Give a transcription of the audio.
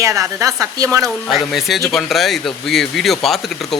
அதுதான் சத்தியமான உண்மை. அது மெசேஜ் பண்ற, இது வீடியோ பார்த்துக்கிட்டு இருக்க.